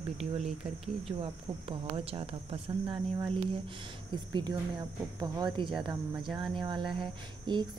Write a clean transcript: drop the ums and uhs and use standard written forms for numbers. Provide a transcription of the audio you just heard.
Video लेकर के, जो आपको बहुत ज़्यादा पसंद आने वाली है। इस वीडियो में आपको बहुत ही ज़्यादा मज़ा आने वाला है। एक।